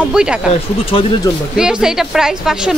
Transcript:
90 টাকা। হ্যাঁ, শুধু 6 দিনের জন্য। এটা প্রাইস 500।